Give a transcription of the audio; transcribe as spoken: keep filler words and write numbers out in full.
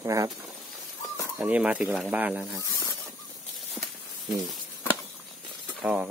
นะครับ อันนี้มาถึงหลังบ้านแล้วนะครับ นี่ ท่อ